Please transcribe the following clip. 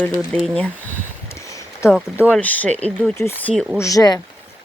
Людині. Так, далі йдуть усі уже.